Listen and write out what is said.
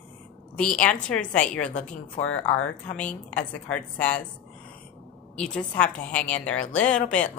The answers that you're looking for are coming, as the card says. You just have to hang in there a little bit.